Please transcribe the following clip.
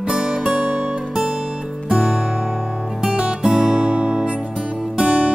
(no speech)